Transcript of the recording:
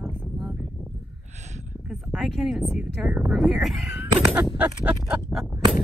Awesome look. Because I can't even see the target from here.